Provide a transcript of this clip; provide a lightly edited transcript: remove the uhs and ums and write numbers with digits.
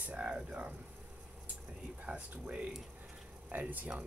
Sad that he passed away at his young